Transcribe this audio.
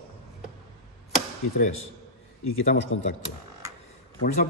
Y tres. Y quitamos contacto. Con esta